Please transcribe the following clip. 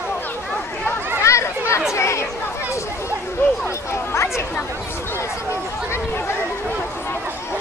Zaraz Maciek! Maciek nawet.